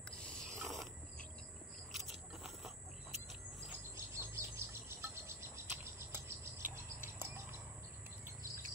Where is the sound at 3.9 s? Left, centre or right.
Right.